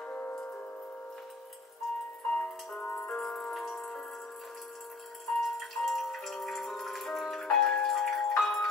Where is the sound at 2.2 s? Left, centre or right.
Centre.